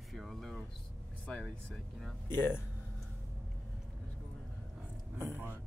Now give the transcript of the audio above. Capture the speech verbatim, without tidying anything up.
Feel a little slightly sick, you know? Yeah. Just go in. Alright, let me park.